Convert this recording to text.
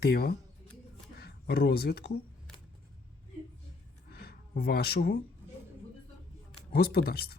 Розвитку вашого господарства.